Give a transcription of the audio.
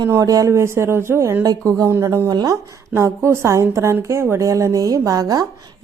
నేను వడియాలు వేసే రోజు ఎండ ఎక్కువగా ఉండడం వల్ల నాకు సాయంత్రానికే వడియాలు అనేవి బాగా